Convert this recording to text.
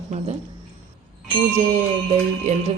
ಮಾಡಿದೆ. ಪೂಜೆ ಎಲ್ರಿಗೂ.